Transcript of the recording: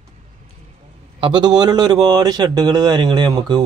അപ്പോൾ ഇതുപോലുള്ള ഒരുപാട് ഷെഡുകൾ കാര്യങ്ങൾ നമുക്ക്